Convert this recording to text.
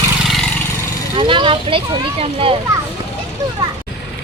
அதான் மாப்பிள்ளை சொல்லிட்டோம்ல.